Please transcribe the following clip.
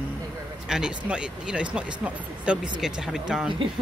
And it's not, you know, it's not, don't be scared to have it done.